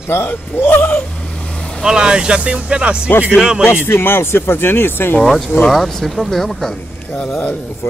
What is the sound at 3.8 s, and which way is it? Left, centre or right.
Speech, left.